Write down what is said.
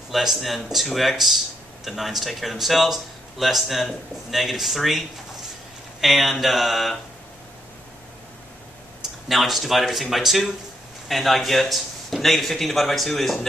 Less than 2x, the 9's take care of themselves, less than negative 3. And now I just divide everything by 2, and I get negative 15 divided by 2 is